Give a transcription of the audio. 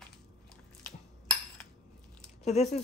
So this is